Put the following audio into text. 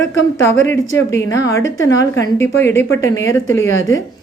உறக்கம் தவறிடுச்சு அப்படின்னா அடுத்த நாள் கண்டிப்பாக இடைப்பட்ட நேரத்திலேயாவது.